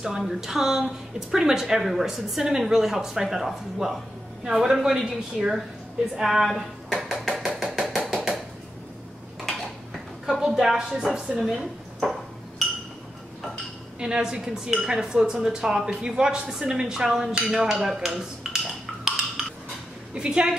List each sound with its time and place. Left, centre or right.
0.2 s a woman's voice: centre
6.2 s a sound: centre
9.4 s a sound: centre
10.9 s speech: centre
12.0 s ping: centre
13.9 s a woman's voice: centre
17.4 s speech: right
17.6 s speech: centre
19.0 s a sound: centre
20.2 s a woman's voice: centre